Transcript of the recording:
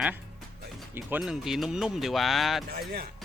ฮะ อีกคนหนึ่งที่นุ่มๆดีว่า ได้เนี่ย